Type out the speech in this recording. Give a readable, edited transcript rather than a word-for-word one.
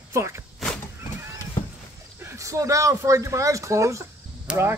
Fuck. Slow down before I get my eyes closed. Rock.